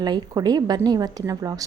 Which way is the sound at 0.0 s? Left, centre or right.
Right.